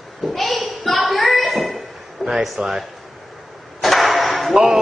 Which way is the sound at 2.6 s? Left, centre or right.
Right.